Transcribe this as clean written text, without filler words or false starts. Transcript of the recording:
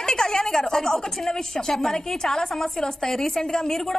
కళ్యాణి గారు, ఒక చిన్న విషయం, మనకి చాలా సమస్యలు వస్తాయి. రీసెంట్ గా మీరు కూడా